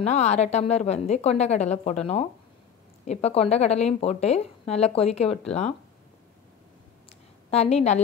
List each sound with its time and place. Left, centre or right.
0.0 s a woman's voice: left
7.5 s a woman's voice: left